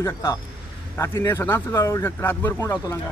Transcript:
शकता. राती न्ही सदांच रावूंक शकता, रातभर कोण रावतलो हांगा?